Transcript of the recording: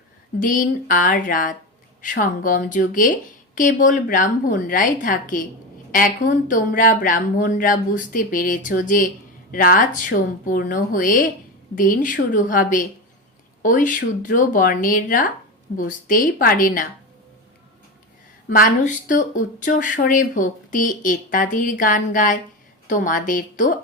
দিন আর রাত। সঙ্গম যুগে কেবল ব্রাহ্মণরাই থাকে। এখন তোমরা ব্রাহ্মণরা বুঝতে পেরেছ যে রাত সম্পূর্ণ হয়ে দিন শুরু হবে। ওই শূদ্র বর্ণেররা বুঝতেই পারে না। মানুষ তো উচ্চস্বরে ভক্তি ইত্যাদির গান গায়, তোমাদের তো।